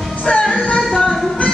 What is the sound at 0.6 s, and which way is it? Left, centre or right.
Music, left.